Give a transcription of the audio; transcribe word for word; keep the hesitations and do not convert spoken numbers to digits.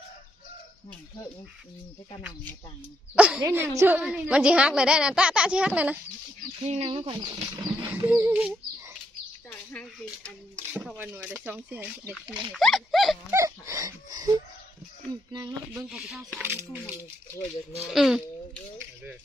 นั่งเถอะไปตะนังมาตัง ได้นาง ชื่อมันสิฮักเลยได้นะตาตาสิฮักเลยนะ นี่นางน้องก่อน ต่างห้างเป็นอันเขาว่าหนัวได้สองเสียงเด็กที่ให้ อืมนางเบิ่งของเจ้าสาว อืม